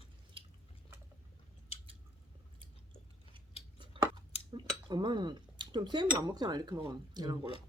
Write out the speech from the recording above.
엄마는 좀 생도 안 먹잖아, 이렇게 먹으면 이런 걸로.